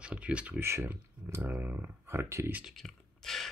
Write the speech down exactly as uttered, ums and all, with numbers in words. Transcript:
соответствующие э, характеристики.